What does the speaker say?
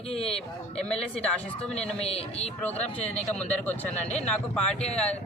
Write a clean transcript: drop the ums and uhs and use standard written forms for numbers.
MLA seat ఆశిస్తూ నేను మీ ఈ ప్రోగ్రామ్ చేయడానిక ముందరకు వచ్చానండి. నాకు పార్టీ